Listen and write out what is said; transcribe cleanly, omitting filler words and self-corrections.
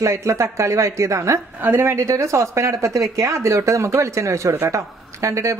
ആയിട്ടുള്ള തക്കാളി വഴറ്റിയതാണ്. അതിന് വേണ്ടിയിട്ടൊരു സോസ് പാൻ അടുപ്പത്ത് വെക്കുക. അതിലോട്ട് നമുക്ക് വെളിച്ചെണ്ണ ഒഴിച്ചു കൊടുക്കാം കേട്ടോ. 2 ടേബിൾ